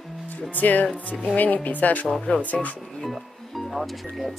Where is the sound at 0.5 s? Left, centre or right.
Left.